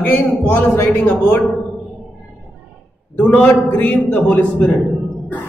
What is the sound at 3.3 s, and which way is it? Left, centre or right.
A man's voice, left.